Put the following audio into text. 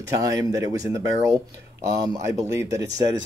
Time that it was in the barrel. I believe that it said is